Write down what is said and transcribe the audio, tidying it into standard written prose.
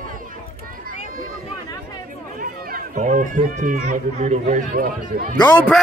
All 1,500 meter race walkers. Go.